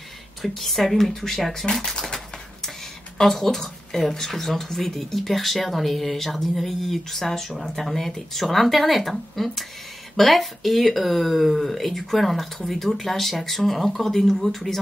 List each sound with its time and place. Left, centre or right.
0.4 s speech: centre
1.5 s speech: centre
3.2 s speech: centre